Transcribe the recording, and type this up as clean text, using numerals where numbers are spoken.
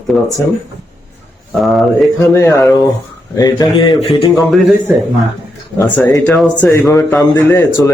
দেখতে পাচ্ছেন। আর এখানে আরো এটা কি ফিটিং কমপ্লিট হয়েছে? না। আচ্ছা, এটা হচ্ছে এইভাবে টান দিলে চলে।